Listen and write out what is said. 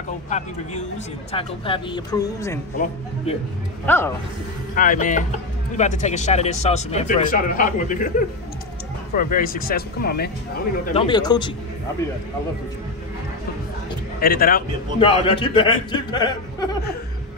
Taco Papi reviews and Taco Papi approves and. Hello? Yeah. Oh. All right, man. We about to take a shot of this salsa, man. Take a shot of the hot one, nigga. For a very successful. Come on, man. I don't even know what that means, Don't be a coochie. I love coochie. Edit that out. No, keep that. Keep that.